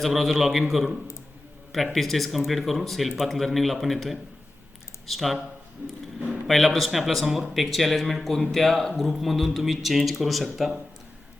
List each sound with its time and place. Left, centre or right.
0.0 s speech: centre
5.8 s a sound: right
6.5 s speech: centre